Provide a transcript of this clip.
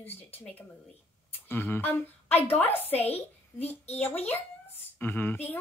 Used it to make a movie. I gotta say, the aliens.